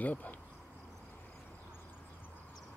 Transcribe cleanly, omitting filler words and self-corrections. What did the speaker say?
Up.